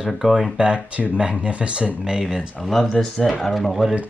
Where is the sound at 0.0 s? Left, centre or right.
Centre; by 2.0 s right.